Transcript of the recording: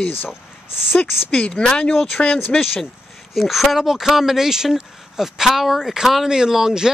Diesel, 6-speed manual transmission, incredible combination of power, economy, and longevity.